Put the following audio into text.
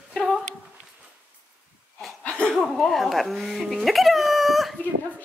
Ska du ha? Han bara, okej då!